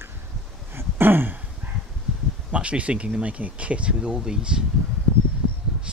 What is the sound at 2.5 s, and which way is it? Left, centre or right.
Speech, right.